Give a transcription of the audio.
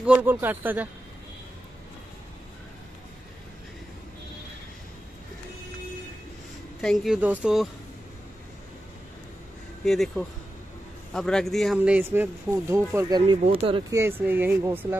गोल गोल काटता जा। Thank you दोस्तों। ये देखो अब रख दिए हमने इसमें, धूप और गर्मी बहुत हो रखी है, इसलिए यही घोंसला।